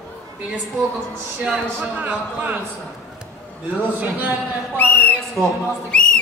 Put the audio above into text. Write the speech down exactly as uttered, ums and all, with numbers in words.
Перескоков, Чалышев готовится. Финальная пара веса девяносто.